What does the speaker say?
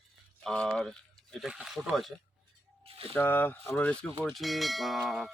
আর এটা একটু ছোট আছে, এটা আমরা রেস্কিউ করেছি।